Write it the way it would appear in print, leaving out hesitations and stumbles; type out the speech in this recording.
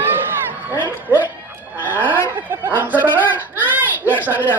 ए, ए, हा? आमचं बघा. नाही. एक चांगले.